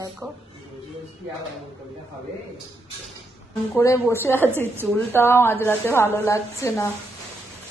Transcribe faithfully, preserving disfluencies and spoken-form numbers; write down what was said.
দেখো করে বসে আছি, চুলটাও আজরাতে ভালো লাগছে না।